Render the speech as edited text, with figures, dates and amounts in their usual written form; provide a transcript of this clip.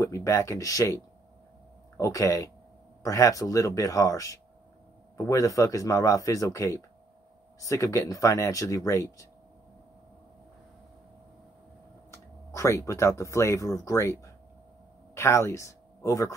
Whip me back into shape. Okay, perhaps a little bit harsh, but where the fuck is my Raw Fizzo cape? Sick of getting financially raped. Crepe without the flavor of grape. Cali's over.